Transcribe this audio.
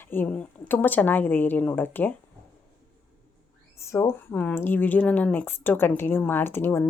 ತುಂಬ ಚೆನ್ನಾಗಿದೆ ಏರಿಯಾ ನೋಡೋಕ್ಕೆ. ಸೊ ಈ ವಿಡಿಯೋನ ನಾನು ನೆಕ್ಸ್ಟು ಕಂಟಿನ್ಯೂ ಮಾಡ್ತೀನಿ. ಒಂದು.